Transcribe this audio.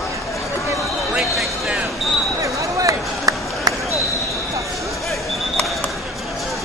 Ring takes down. Hey, right away.